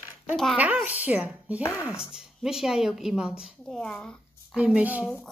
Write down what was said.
Een kaarsje, juist. Mis jij ook iemand? Ja. Wie mis je?